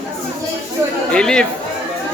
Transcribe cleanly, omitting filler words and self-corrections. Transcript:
Elif.